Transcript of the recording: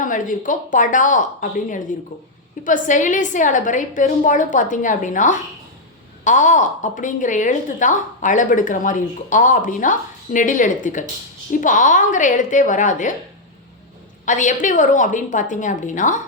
நம்ம எழுதியிருக்கோம் படா அப்படின்னு எழுதியிருக்கோம். இப்போ செயலிசை அளபறை பெரும்பாலும் பார்த்தீங்க அப்படின்னா ஆ அப்படிங்கிற எழுத்து தான் அளபெடுக்கிற மாதிரி இருக்கும். ஆ அப்படின்னா நெடில் எழுத்துக்கள். இப்போ ஆங்கிற எழுத்தே வராது. அது எப்படி வரும் அப்படின்னு பார்த்தீங்க அப்படின்னா